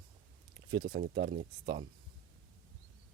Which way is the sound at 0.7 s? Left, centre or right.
Right.